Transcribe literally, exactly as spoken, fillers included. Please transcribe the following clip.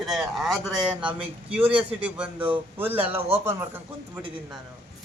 ಆದ್ರೆ ನಮಗೆ ಕ್ಯೂರಿಯಾಸಿಟಿ ಬಂದು ಫುಲ್ ಎಲ್ಲ ಓಪನ್ ಮಾಡ್ಕೊಂಡು ಕುಂತ್ಬಿಟ್ಟಿದ್ದೀನಿ ನಾನು.